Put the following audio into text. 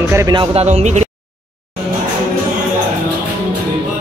ᱚᱱᱠᱟ ᱨᱮ ᱵᱮᱱᱟᱣ ᱠᱟᱫᱟ᱾ ᱟᱫᱚ ᱢᱤᱫ ᱜᱷᱟᱹᱲᱤᱡ।